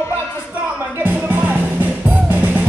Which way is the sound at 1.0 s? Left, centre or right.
Right.